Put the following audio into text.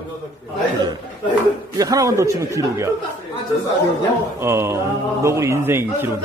그래. 이게 하나만 더 치면 기록이야. 너구리 인생 기록이야.